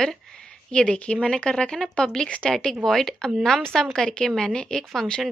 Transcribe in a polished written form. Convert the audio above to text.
ये देखिए मैंने कर रखा है ना public static void, अब नम सम करके मैंने एक फंक्शन।